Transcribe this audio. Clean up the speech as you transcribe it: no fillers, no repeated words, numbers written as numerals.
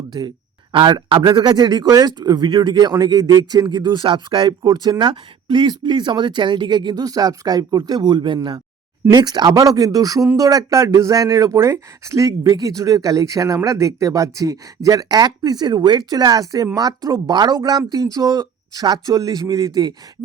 মধ্যে। আর আপনাদের কাছে রিকোয়েস্ট, ভিডিওটিকে অনেকেই দেখছেন কিন্তু সাবস্ক্রাইব করছেন না, প্লিজ প্লিজ আমাদের চ্যানেলটিকে কিন্তু সাবস্ক্রাইব করতে ভুলবেন না। নেক্সট আবারও কিন্তু সুন্দর একটা ডিজাইনের ওপরে স্লিক বেকি চুড়ের কালেকশান আমরা দেখতে পাচ্ছি, যার এক পিসের ওয়েট চলে আসছে মাত্র 12 গ্রাম 347 মিলিতে।